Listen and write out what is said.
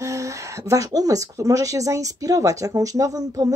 Wasz umysł może się zainspirować jakąś nowym pomysłem.